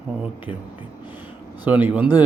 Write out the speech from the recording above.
Okay okay. So இன்றைக்கி வந்து.